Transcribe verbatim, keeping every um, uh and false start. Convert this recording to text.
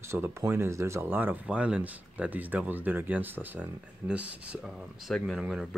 So the point is, there's a lot of violence that these devils did against us. And in this um, segment, I'm gonna